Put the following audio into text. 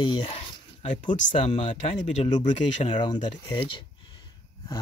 I put some tiny bit of lubrication around that edge.